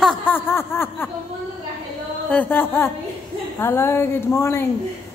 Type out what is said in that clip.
Hello, good morning.